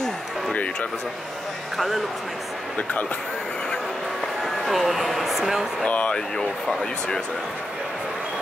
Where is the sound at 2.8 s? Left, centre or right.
Left.